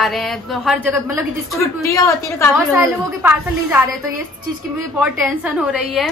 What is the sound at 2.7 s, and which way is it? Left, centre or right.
A woman's voice, centre.